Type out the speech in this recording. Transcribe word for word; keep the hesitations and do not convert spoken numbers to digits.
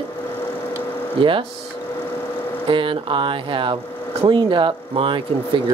Yes, and I have cleaned up my configuration.